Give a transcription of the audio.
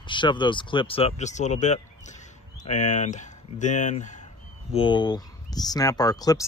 Shove those clips up just a little bit, and then we'll snap our clips.